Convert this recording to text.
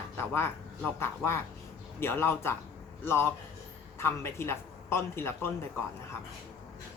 แต่ว่าเรากะว่าเดี๋ยวเราจะรอ ทำไปทีละต้นทีละต้นไปก่อนนะครับ